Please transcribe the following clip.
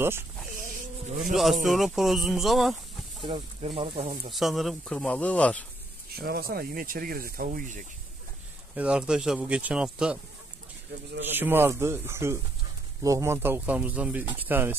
Var. Şu astroloporozumuz ama biraz kırmalık var onda. Sanırım kırmalığı var. Şuna baksana, yine içeri girecek, tavuğu yiyecek. Evet arkadaşlar, bu geçen hafta şımardı. Şu lohman tavuklarımızdan bir iki tanesi.